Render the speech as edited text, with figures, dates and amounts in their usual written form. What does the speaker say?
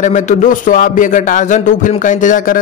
में। तो दोस्तों आप भी अगर टार्जन 2 फिल्म का इंतजार कर रहे